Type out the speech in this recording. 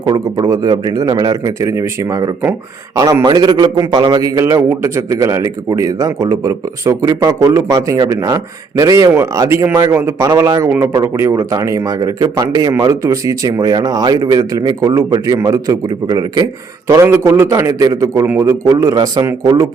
கொடுக்கப்படுவது அப்படின்றது நம்ம எல்லாருக்குமே தெரிஞ்ச விஷயமாக இருக்கும். ஆனால் மனிதர்களுக்கும் பல வகைகளில் ஊட்டச்சத்துக்கள் அளிக்கக்கூடியது தான் கொள்ளு பருப்பு. ஸோ குறிப்பாக கொள்ளு பார்த்தீங்க அப்படின்னா நிறைய அதிகமாக வந்து பரவலாக உண்ணப்படக்கூடிய ஒரு தானியமாக இருக்குது. பண்டைய மருத்துவ சிகிச்சை முறையான ஆயுர்வேதத்திலுமே கொள்ளு பற்றிய மருத்துவ குறிப்புகள் இருக்குது. தொடர்ந்து கொள்ளு தானியத்தை எடுத்துக்கொள்ளும்போது கொள்ளு ரசம், கொள்ளு